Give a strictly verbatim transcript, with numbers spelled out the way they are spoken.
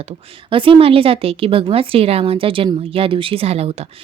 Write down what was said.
असे मानले जाते की भगवान श्रीरामांचा जन्म या दिवशी झाला होता.